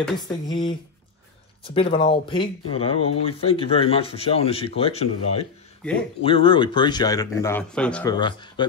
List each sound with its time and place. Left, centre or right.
0.5 s speech: centre